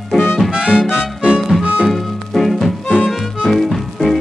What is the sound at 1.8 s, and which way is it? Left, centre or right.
Music, centre.